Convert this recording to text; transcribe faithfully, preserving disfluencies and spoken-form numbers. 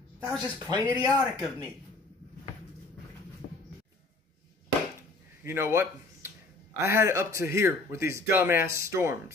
That was just plain idiotic of me. You know what? I had it up to here with these dumbass storms.